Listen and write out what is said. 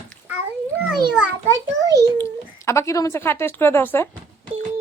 আবার কিরকম হচ্ছে খা, টেস্ট করে দাও।